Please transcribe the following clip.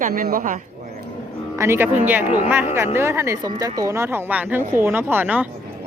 กันแม่นบ่ค่ะ อันนี้ก็เพิ่งแยกลูกมาคือกันเด้อท่านได้สมจากโตเนาะท้องว่างทั้งคู่เนาะพ่อเนาะ